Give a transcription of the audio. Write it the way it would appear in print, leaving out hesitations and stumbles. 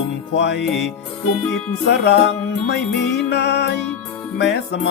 มไขว้ กลุ่มอิสระไม่มีนาย แม้ส